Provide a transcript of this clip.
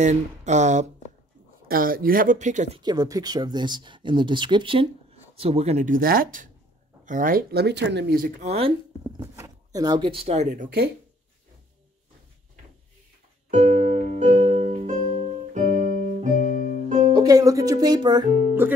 You have a picture. I think you have a picture of this in the description. So we're going to do that. All right. Let me turn the music on and I'll get started, okay? Okay, look at your paper. Look at